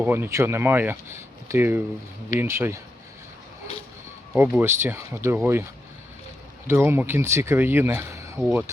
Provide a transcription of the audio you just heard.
Нічого немає. Ти в іншій області, в другому кінці країни. От.